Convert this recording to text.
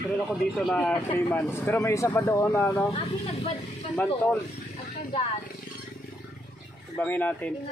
Meron ako dito na 3 months. Pero may isa pa doon na ano, mantol. Bangin natin.